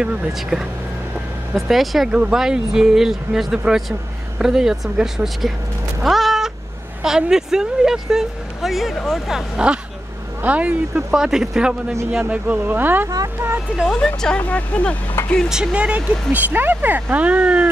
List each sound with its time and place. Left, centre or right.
0.3 s speech: centre
6.0 s cat: centre
7.0 s speech: centre
9.6 s speech: centre; by 13.5 s right
13.9 s speech: centre
15.2 s speech: left
15.5 s speech: centre